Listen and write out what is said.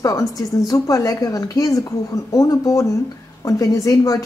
Bei uns diesen super leckeren Käsekuchen ohne Boden und wenn ihr sehen wollt,